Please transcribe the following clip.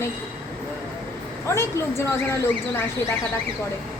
অনেক লোকজন, অজানা লোকজন আসে, ডাকাডাকি করে।